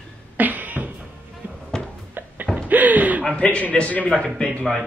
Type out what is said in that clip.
I'm picturing this is going to be like a big